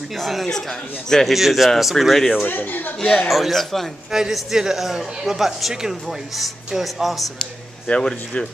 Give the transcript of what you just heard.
He's a nice guy, yes. Yeah, he did free radio with him. Yeah, it was fun. I just did a robot chicken voice. It was awesome. Yeah, what did you do?